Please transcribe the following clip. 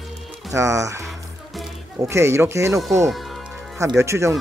자, 오케이. 이렇게 해놓고 한 며칠 정도.